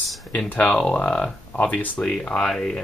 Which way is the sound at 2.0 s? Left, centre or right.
Centre.